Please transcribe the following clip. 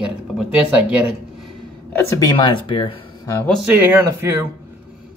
Get it. But with this, I get it. That's a B- beer. We'll see you here in a few.